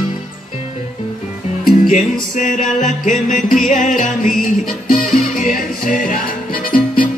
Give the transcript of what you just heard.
¿Quién será la que me quiera a mí? ¿Quién será?